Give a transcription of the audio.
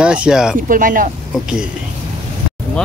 Dah siap. Simple mana. Okey.